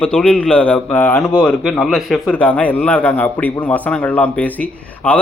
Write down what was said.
இப்போ தொழிலில் அனுபவம் இருக்குது, நல்ல ஷெஃப் இருக்காங்க, எல்லாம் இருக்காங்க, அப்படி இப்படின்னு வசனங்கள்லாம் பேசி.